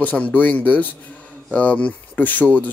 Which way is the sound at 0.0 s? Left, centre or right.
Left.